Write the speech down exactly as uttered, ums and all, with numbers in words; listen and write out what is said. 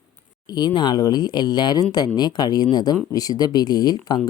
ഈ നാളുകളിൽ എല്ലാവരും തന്നെ കഴിയുന്നതും വിശുദ്ധ ബലിയിൽ പങ്ക്.